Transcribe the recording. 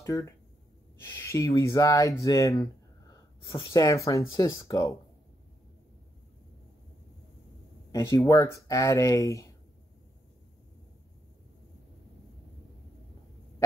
She resides in San Francisco, and she works at a